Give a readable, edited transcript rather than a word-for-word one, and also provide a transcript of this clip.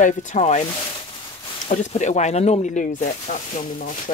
Over time, I just put it away, and I normally lose it. That's normally my trick.